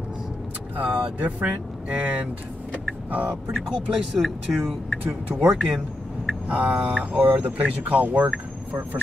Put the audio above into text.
Different and pretty cool place to work in, or the place you call work for.